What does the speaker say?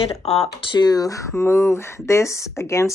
I did opt to move this against